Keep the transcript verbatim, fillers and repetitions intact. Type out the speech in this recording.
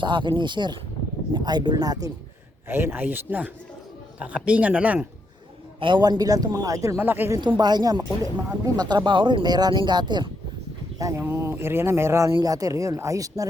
Sa akin ni sir, ni idol natin. Ayun, ayos na. Kakapingan na lang. Kaya one bilang itong mga idol. Malaki rin itong bahay niya. Makuli, ma, ano rin, matrabaho rin. May running gutter. Yan, yung area na may running gutter. Yun, ayos na rin.